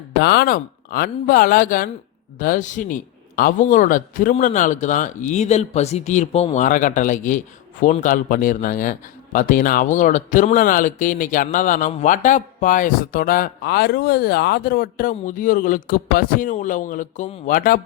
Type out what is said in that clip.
தானம் அன்பு அழகன் தர்ஷினி அவங்களோட திருமண நாளுக்கு தான் ஈதல் பசி தீர்ப்போம் அறக்கட்டளைக்கு ஃபோன் கால் பண்ணியிருந்தாங்க. பார்த்தீங்கன்னா அவங்களோட திருமண நாளுக்கு இன்றைக்கி அன்னதானம் வடை பாயசத்தோட 60 ஆதரவற்ற முதியோர்களுக்கு பசின்னு உள்ளவங்களுக்கும் வடை.